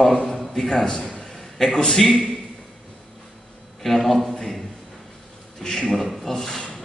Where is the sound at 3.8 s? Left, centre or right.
Centre.